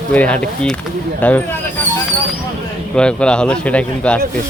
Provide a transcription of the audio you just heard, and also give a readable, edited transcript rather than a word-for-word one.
হাটে কি দামে ক্রয় করা হলো সেটা কিন্তু আজকে।